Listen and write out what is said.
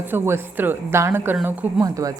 वस्त्र दान करणं खूप महत्त्वाचं.